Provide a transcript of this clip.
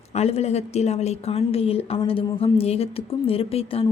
அலுவலகத்தில் அவளைக் காண்கையில் அவனது முகம் ஏகத்துக்கும் வெறுப்பைத்தான்.